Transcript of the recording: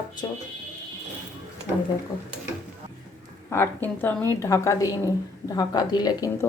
পাচ্ছ, দেখো, আর কিন্তু আমি ঢাকা দিইনি, ঢাকা দিলে কিন্তু।